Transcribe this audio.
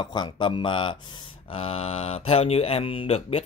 Khoảng tầm theo như em được biết.